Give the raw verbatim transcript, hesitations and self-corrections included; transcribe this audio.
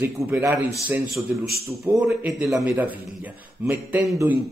Recuperare il senso dello stupore e della meraviglia, mettendo in